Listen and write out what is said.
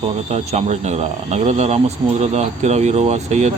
ಸ್ವಾಗತ. ಚಾಮರಾಜನಗರ ನಗರದ ರಾಮಸಮುದ್ರದ ಹತ್ತಿರವಿರುವ ಸೈಯದ್.